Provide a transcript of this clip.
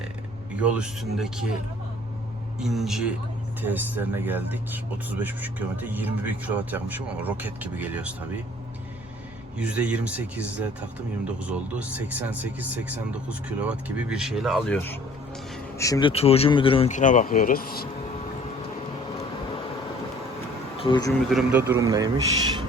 Yol üstündeki İnci tesislerine geldik. 35,5 kilometre, 21 kW yakmışım ama roket gibi geliyoruz tabii. %28'le taktım, 29 oldu. 88-89 kW gibi bir şeyle alıyor. Şimdi Tuğcu müdürümünküne bakıyoruz. Tuğcu müdürümde durum neymiş?